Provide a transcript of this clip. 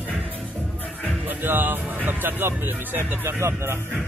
Còn tấm chắn gầm để mình xem tấm chắn gầm này nào.